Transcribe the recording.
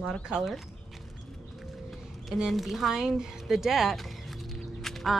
A lot of color. And then behind the deck,